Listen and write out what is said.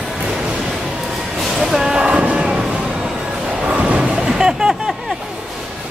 Bye-bye.